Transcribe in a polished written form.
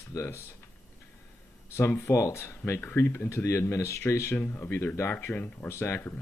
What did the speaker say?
This. Some fault may creep into the administration of either doctrine or sacrament.